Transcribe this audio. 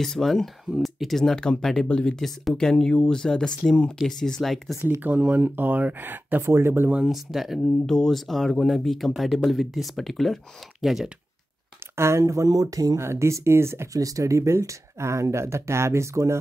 This one, it is not compatible with this. You can use the slim cases like the silicone one or the foldable ones, that those are gonna be compatible with this particular gadget. And one more thing, this is actually SturdiBuild, and the tab is gonna